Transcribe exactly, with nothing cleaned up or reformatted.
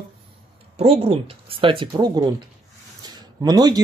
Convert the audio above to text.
Про грунт. Кстати, про грунт. Многие